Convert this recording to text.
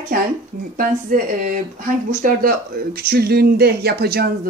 Ben size hangi burçlarda küçüldüğünde yapacağınızı